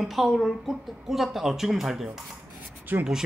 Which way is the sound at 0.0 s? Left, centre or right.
Centre.